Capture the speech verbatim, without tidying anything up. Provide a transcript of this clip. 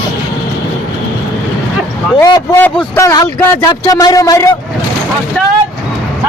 ও ও উস্তাদ, হালকা ঝাপসা মাইরো মাইরো। উস্তাদ।